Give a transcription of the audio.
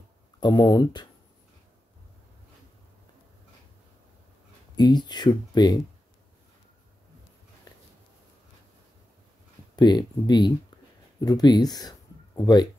Amount each should pay be rupees Y.